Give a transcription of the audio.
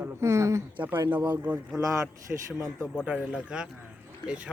চাঁপাই নবাবগঞ্জ ভোলাহাট শেষ সীমান্ত বর্ডার এলাকা। এই।